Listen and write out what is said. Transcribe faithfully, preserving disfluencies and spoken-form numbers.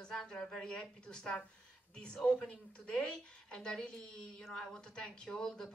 Los Angeles are very happy to start this opening today, and I really, you know, I want to thank you all the.